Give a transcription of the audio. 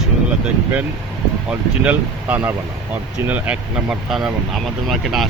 দেখবেন original তানাবানা, original এক number তানাবানা। আমাদের মার্কেটে।